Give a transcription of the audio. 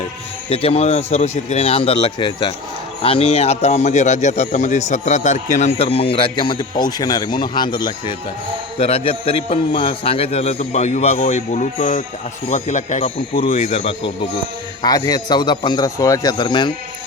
त्याच्यामुळं सर्व शेतकऱ्यांनी अंदाज लक्षात यायचा. आणि आता म्हणजे राज्यात आता म्हणजे 17 तारखेनंतर मग राज्यामध्ये पाऊस येणार आहे, म्हणून हा अंदाज लक्षात यायचा. तर राज्यात तरी पण सांगायचं झालं तर विभागवारी बोलू तर सुरुवातीला काय आपण पूर्व विदर्भात बघू. आज हे 14, 15, 16च्या दरम्यान.